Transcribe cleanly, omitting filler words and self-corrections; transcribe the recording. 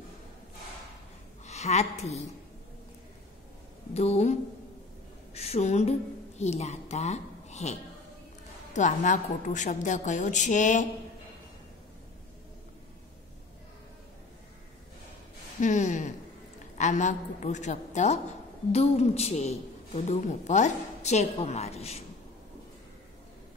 હાથી દુમ સૂંઢ હિલાતા હૈ. તો આમાં ખોટો શબ્દ કયો છે? આમાં ખોટો શબ્દ ધૂમ છે, તો ધૂમ ઉપર ચેકો મારીશું.